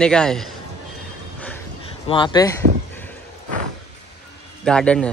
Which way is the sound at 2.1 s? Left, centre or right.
Centre.